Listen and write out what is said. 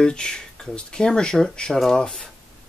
Because the camera shut off.